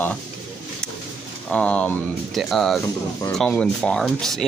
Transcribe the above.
Cumberland Farms.